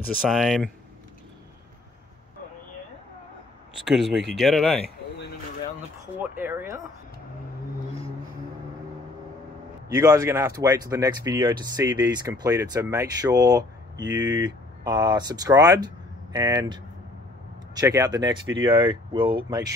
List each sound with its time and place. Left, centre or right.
0.3 s speech: centre
3.8 s speech: centre
6.1 s speech: centre
9.9 s speech: centre
14.1 s speech: right
14.4 s speech: centre